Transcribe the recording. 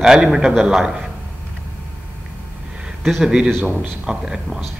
Element of the life. These are various zones of the atmosphere.